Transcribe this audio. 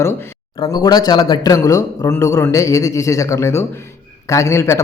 రంగు కూడా చాలా గట్టి రంగులు, రెండుకు రెండే, ఏది తీసేసక్కర్లేదు. కాకినీళ్ళు పెట్ట.